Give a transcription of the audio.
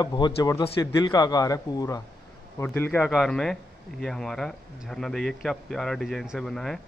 बहुत ज़बरदस्त ये दिल का आकार है पूरा, और दिल के आकार में ये हमारा झरना देखिए क्या प्यारा डिजाइन से बना है।